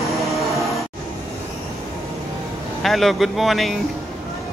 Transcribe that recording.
Hello, good morning.